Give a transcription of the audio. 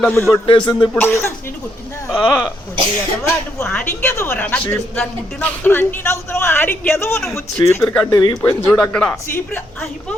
నన్ను కొట్టేసింది ఇప్పుడు. నేను కొట్టిందా? ఆ, ఒరే ఎదవా, నువ్వు ఆడింగెదవరా? నాకు తెలుసు. దాన్ని ముడ్డి నవ్వుతున్నావు, అన్ని నవ్వుతున్నావు, ఆడింగెదవు నువ్వు. చీపురు కట్ట ఇరిగిపోయింది చూడు అక్కడ. చీపురు అయిపో.